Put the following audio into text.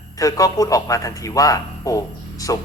เธอก็พูดออกมาทันทีว่า โอ้สม